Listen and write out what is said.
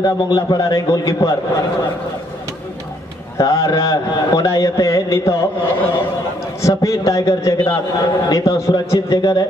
मोंगलापाड़ा रे गोलकीपर और ओना इयते नितो सफेद टाइगर जगन्नाथ नितो सुरक्षित जगह रे।